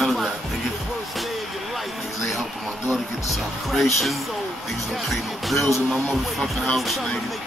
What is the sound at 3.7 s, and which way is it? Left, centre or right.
Music, centre.